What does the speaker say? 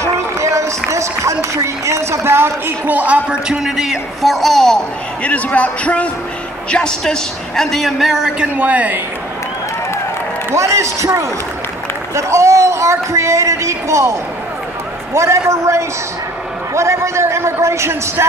Truth is, this country is about equal opportunity for all. It is about truth, justice, and the American way. What is truth? That all are created equal, whatever race, whatever their immigration status.